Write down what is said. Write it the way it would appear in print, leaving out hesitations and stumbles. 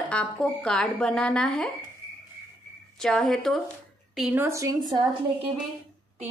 आपको कार्ड बनाना है, चाहे तो तीनों स्ट्रिंग साथ लेके भी।